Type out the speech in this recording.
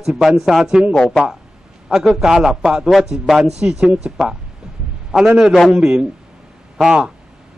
13,500，啊，阁加600，拄仔14,100。啊，咱的农民，哈。